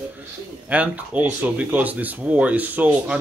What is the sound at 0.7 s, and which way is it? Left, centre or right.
Speech, right.